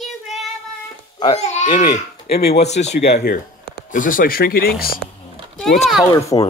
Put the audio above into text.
You, Grandma. Emmy, what's this you got here? Is this like Shrinky Dinks? Yeah. What's Colorforms?